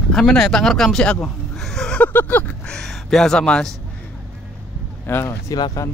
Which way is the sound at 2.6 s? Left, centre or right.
Centre.